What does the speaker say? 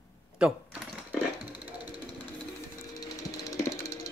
Go.